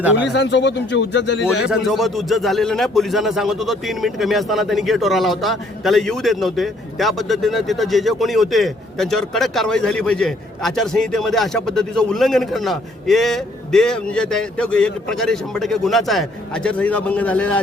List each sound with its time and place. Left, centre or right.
0.3 s speech: left
1.6 s speech: centre